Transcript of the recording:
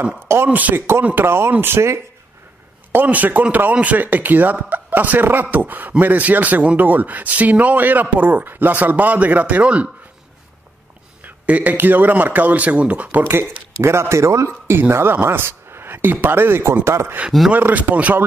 11 contra 11, 11 contra 11, Equidad hace rato merecía el segundo gol. Si no era por la salvada de Graterol, Equidad hubiera marcado el segundo, porque Graterol y nada más. Y pare de contar, no es responsable.